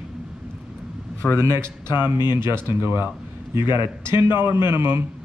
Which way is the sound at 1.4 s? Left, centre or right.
Right.